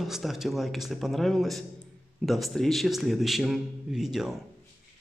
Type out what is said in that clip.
Ставьте лайк, если понравилось. До встречи в следующем видео.